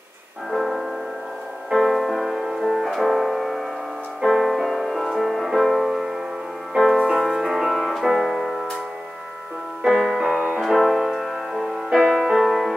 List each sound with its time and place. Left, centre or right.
0.5 s music: centre
9.8 s music: centre
10.1 s music: centre